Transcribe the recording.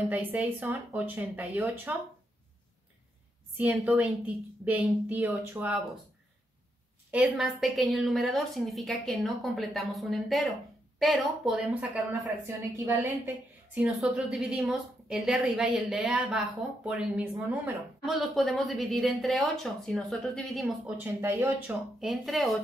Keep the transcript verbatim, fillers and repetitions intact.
cincuenta y seis son ochenta y ocho, ciento veintiocho avos. Es más pequeño el numerador, significa que no completamos un entero, pero podemos sacar una fracción equivalente si nosotros dividimos el de arriba y el de abajo por el mismo número. Ambos los podemos dividir entre ocho. Si nosotros dividimos ochenta y ocho entre ocho,